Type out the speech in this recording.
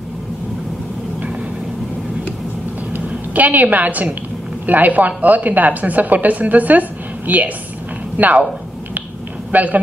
Can you imagine life on Earth in the absence of photosynthesis? Yes. Now, welcome.